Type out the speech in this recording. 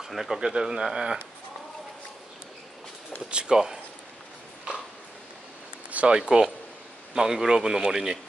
金かけてるね。こっちか。さあ行こう、マングローブの森に。